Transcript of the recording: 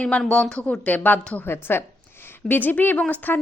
নির্মাণ বন্ধ করতে বাধ্য হয়েছে। বিজিবি এবং স্থানীয়।